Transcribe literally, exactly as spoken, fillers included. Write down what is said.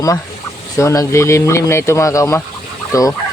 Kauma. So naglilimlim na ito mga kauma. Ito.